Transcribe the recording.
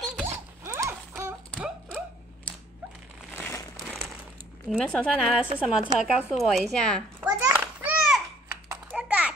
你们手上拿的是什么车？告诉我一下。我的是这个。